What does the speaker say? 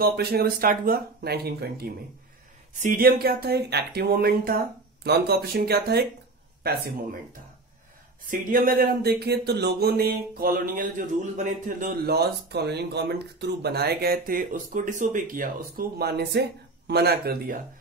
Corporation कब start हुआ? 1920 में। सीडीएम क्या था? एक एक्टिव मूवमेंट था। नॉन कॉपरेशन क्या था? एक पैसिव मूवमेंट था। सीडीएम में अगर हम देखें तो लोगों ने कॉलोनियल जो रूल्स बने थे, जो laws colonial government के थ्रू बनाए गए थे, उसको डिसोबे किया, उसको मानने से मना कर दिया।